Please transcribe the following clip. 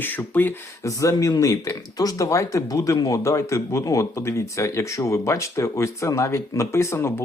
Щупи замінити. Тож давайте, ну, от подивіться, якщо ви бачите, ось це навіть написано було.